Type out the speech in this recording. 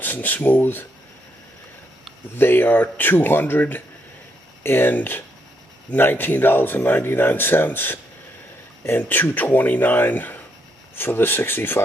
And smooth. They are $219.99 and $229 for the 65.